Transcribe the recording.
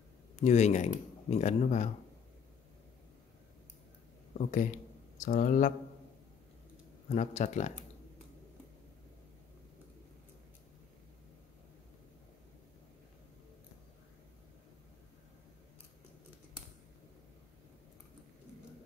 Như hình ảnh, mình ấn nó vào. Ok, sau đó lắp và nắp chặt lại.